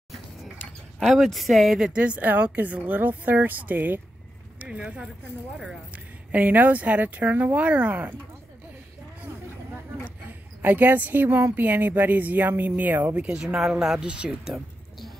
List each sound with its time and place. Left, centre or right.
0.9 s speech: centre
1.9 s speech: centre
4.6 s speech: centre
5.9 s speech: right
10.6 s speech: right
13.3 s speech: centre
14.5 s music: centre